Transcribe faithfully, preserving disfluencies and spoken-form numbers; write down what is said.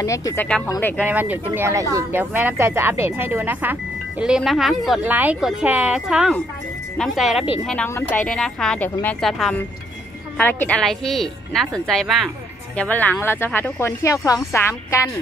อันนี้กิจกรรมของเด็กในวันหยุดจะมีอะไรอีก เดี๋ยวแม่น้ำใจจะอัปเดตให้ดูนะคะ อย่าลืมนะคะ กดไลค์ กดแชร์ช่อง น้ำใจรับบิดให้น้องน้ำใจด้วยนะคะ เดี๋ยวคุณแม่จะทำ ภารกิจอะไรที่น่าสนใจบ้าง เดี๋ยววันหลังเราจะพาทุกคนเที่ยวคลองสามกัน